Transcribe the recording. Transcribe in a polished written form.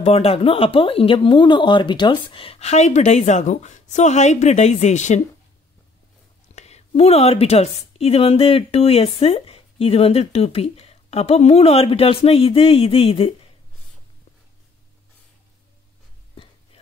Bond ஆகணும். அப்போ இங்கே 3 ஆர்பிட்டால்ஸ் ஹைப்ரிடைஸ் ஆகும். ஸோ ஹைப்ரிடைசேஷன் 3 ஆர்பிட்டால்ஸ், இது வந்து 2s, இது வந்து 2p. அப்போ 3 ஆர்பிட்டால்ஸ்னால் இது இது இது.